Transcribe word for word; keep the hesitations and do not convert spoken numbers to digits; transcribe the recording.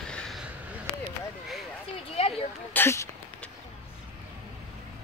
You did it right away. Dude, do you have your